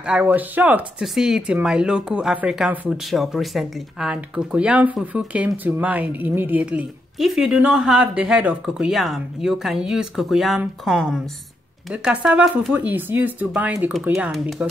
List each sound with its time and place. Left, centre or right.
0.0 s speech: centre